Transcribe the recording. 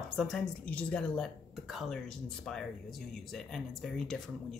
Sometimes you just gotta let the colors inspire you as you use it, and it's very different when you